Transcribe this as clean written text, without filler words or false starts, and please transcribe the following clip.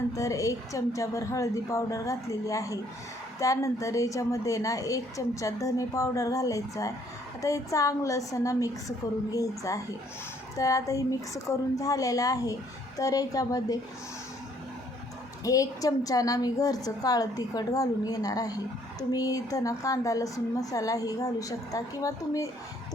नंतर 1 चमचाभर हळदी पावडर घातलेली आहे. त्यानंतर याच्यामध्ये ना 1 चमचा धने पावडर घालायचा आहे. आता हे चांगलं असं ना मिक्स करून घ्यायचं आहे. तर आता हे मिक्स करून झालेलं आहे. तर याच्यामध्ये 1 चमचा ना मी घरचं काळं तिखट घालून घेणार आहे. तुम्ही इथं ना कांदा लसूण मसालाही घालू शकता किंवा तुम्ही.